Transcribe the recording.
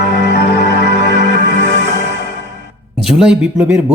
জুলাই বিপ্লবের।